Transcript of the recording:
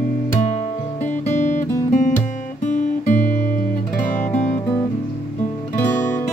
(no speech)